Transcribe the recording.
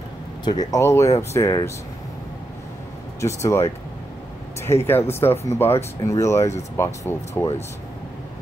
Took it all the way upstairs just to like take out the stuff in the box and realize it's a box full of toys.